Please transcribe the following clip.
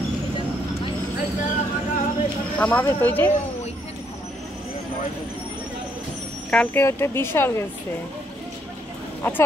থামাবে তো, ওই যে কালকে ওটা বিশাল গেছে। আচ্ছা।